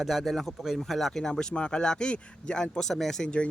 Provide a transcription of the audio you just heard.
Dadalan ko po kayo mga lucky numbers mga kalaki diyan po sa messenger.